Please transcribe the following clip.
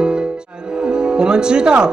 我们知道。